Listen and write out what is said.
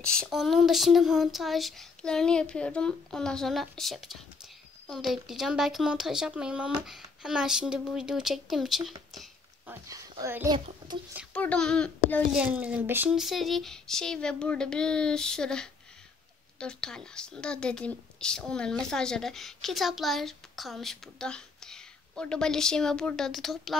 Onun da şimdi montajlarını yapıyorum. Ondan sonra şey yapacağım. Onu da yükleyeceğim. Belki montaj yapmayayım ama hemen şimdi bu videoyu çektiğim için öyle yapamadım. Burada LOL'lerimizin 5. seri şey ve burada bir sürü 4 tane aslında dediğim işte onların mesajları, kitaplar kalmış burada. Burada bale şeyim ve burada da toplam.